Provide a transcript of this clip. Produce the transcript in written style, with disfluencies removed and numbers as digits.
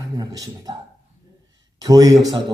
하나님이라는 것입니다. 교회 역사도.